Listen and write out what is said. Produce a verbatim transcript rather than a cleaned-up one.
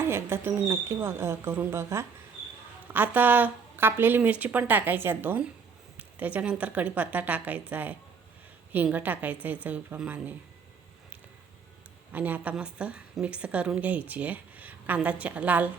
एकदा तुम्ही नक्की बघ करून बघा. आता कापलेली मिरची पण टाकायची आहेत दोन. त्याच्यानंतर कढीपत्ता टाकायचा आहे, हिंग टाकायचं आहे चवीप्रमाणे. आणि आता मस्त मिक्स करून घ्यायची आहे. कांदा लाल.